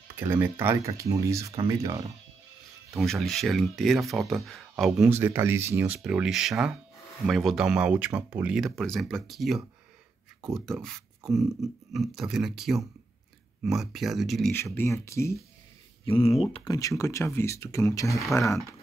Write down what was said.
Porque ela é metálica, aqui no liso fica melhor, ó. Então já lixei ela inteira, falta alguns detalhezinhos pra eu lixar. Amanhã eu vou dar uma última polida, por exemplo, aqui, ó. Ficou, tá vendo aqui, ó? Um arrepiado de lixa bem aqui e um outro cantinho que eu tinha visto, que eu não tinha reparado.